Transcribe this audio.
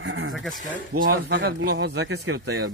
Заказ ga. Bu hozir faqat bular hozir заказ ga tayyor.